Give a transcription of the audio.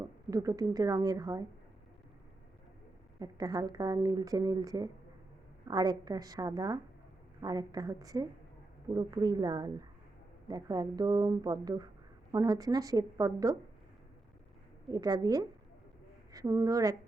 দুটো তিনটে রঙের হয়, একটা হালকা নীলচে নীলচে, আর একটা সাদা, আর একটা হচ্ছে পুরোপুরি লাল। দেখো একদম পদ্ম মনে হচ্ছে না, শ্বেত পদ্ম। এটা দিয়ে সুন্দর।